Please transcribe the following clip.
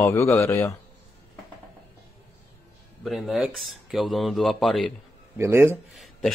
Viu, galera? Aí, ó. Brenex, que é o dono do aparelho. Beleza?